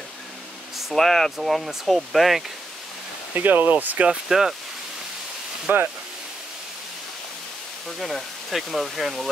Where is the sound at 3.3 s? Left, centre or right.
Right.